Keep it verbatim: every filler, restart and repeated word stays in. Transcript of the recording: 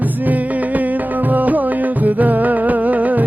Layık.